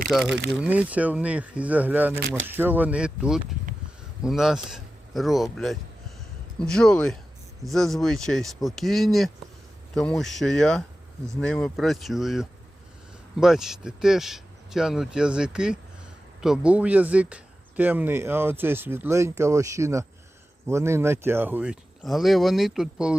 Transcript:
Така годівниця в них, і заглянемо, що вони тут у нас роблять. Бджоли зазвичай спокійні, тому що я з ними працюю. Бачите, теж тянуть язики, то був язик темний, а оце світленька вощина, вони натягують. Але вони тут